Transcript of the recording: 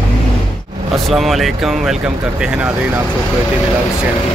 अस्सलाम वालेकुम, welcome करते हैं नाज़रीन आपको Kuwaiti vlogs channel.